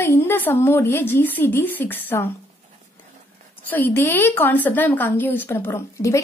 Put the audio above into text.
இந்த சம்மோடைய GCD 6 தான். So இதே கான்செப்ட் தான் நமக்கு அங்கேயே யூஸ் பண்ண போறோம். டிவைட்.